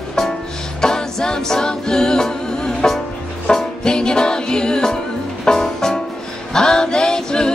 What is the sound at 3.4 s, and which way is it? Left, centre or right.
Music, centre.